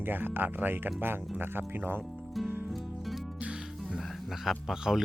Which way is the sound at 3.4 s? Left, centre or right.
Centre.